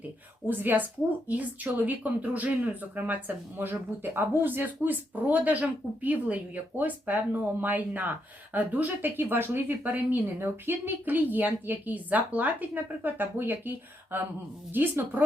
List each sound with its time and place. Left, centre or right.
0.4 s speech: right